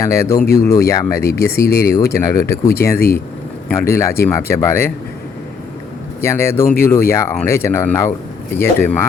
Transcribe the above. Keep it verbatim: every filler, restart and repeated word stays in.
ပြန်လည်အသုံးပြုလို့ရမယ်ဒီပစ္စည်းလေးတွေကိုကျွန်တော်တို့တစ်ခုချင်းစီနော်လေ့လာကြည့်မှာဖြစ်ပါတယ်ပြန်လည်အသုံးပြုလို့ရအောင်လေကျွန်တော်နောက်ရက်တွေမှာ။